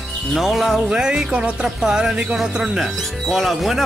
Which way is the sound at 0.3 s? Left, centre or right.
Centre.